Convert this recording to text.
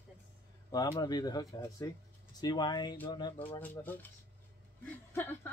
Well, I'm going to be the hook guy. See? See why I ain't doing nothing but running the hooks?